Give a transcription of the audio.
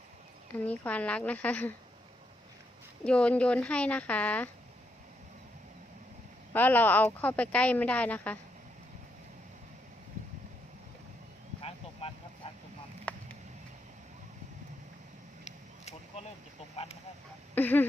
อันนี้ควานรักนะคะ โยนให้นะคะ เพราะเราเอาเข้าไปใกล้ไม่ได้นะคะ ช้างตกมันครับช้างตกมัน ฝนก็เริ่มจะตกมันนะครับ